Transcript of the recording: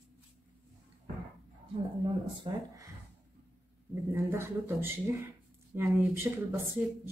هلا اللون الأصفر بدنا ندخله توشيح، يعني بشكل بسيط.